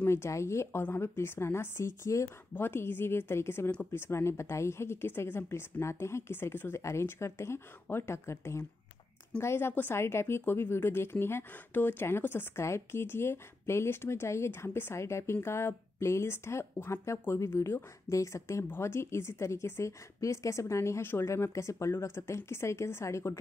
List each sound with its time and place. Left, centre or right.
0.0 s speech: left